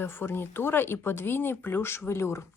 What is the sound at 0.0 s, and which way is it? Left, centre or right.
Speech, left.